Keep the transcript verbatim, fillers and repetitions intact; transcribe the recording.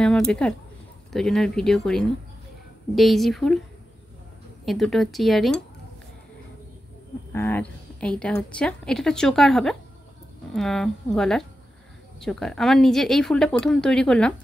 আমার বেকার, তো ওই জন্য আর ভিডিও করিনি। ডেইজি ফুল, এ দুটো হচ্ছে ইয়াররিং, আর এইটা হচ্ছে, এটা একটা চোকার হবে, গলার চোকার। আমার নিজের এই ফুলটা প্রথম তৈরি করলাম।